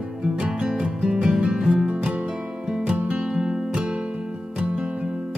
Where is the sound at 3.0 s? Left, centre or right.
Right.